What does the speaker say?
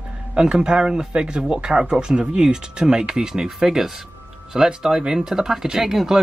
And comparing the figures of what character options I've used to make these new figures. So let's dive into the packaging. Taking a closer